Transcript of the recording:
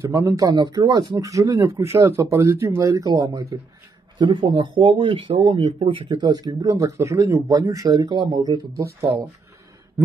Моментально открывается, но, к сожалению, включается паразитивная реклама этих телефонов Huawei, Xiaomi и в прочих китайских брендах. К сожалению, вонючая реклама уже это достала.